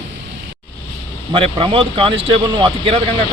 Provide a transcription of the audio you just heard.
మరి ప్రమోద్ కానిస్టేబుల్ను అతి కిరాతకంగా.